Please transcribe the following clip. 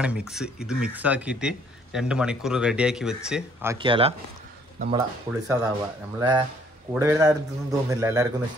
Mix. ഇത് mix ആക്കിയിട്ട് 2 മണിക്കൂർ റെഡിയാക്കി വെച്ച് ആക്കിയാലാ നമ്മളെ പുളിസാദാവുക. നമ്മളെ കൂടെ വരുന്ന ആരും തോന്നുന്നില്ല, എല്ലാവർക്കും.